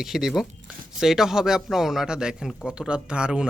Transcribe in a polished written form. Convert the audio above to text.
দেখিয়ে দিব। সো এটা হবে আপনার ওড়নাটা, দেখেন কতটা দারুণ।